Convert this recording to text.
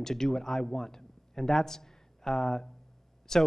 To do what I want. And that's, so.